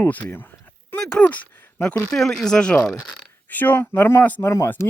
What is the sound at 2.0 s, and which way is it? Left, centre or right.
Speech, centre.